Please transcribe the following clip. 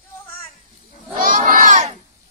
Johan.